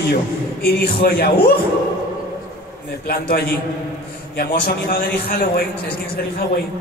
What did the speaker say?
Y dijo ella: "¡Uh! Me planto allí". Llamó a su amiga Geri Halliwell. ¿Sabes quién es Geri Halliwell?